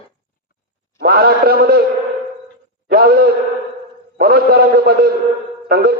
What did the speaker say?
महाराष्ट्रामध्ये ज्यावेळेस मनोज जरांगे पाटील संघर्ष.